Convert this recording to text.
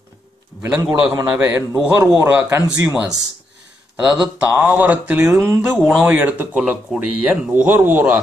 விலங்கு உலகம் எனவே நுகர்வோராக, கன்சியூமர்ஸ், அதாவது தாவரத்திலிருந்து உணவை எடுத்துக்கொள்ளக்கூடிய நுகர்வோராக.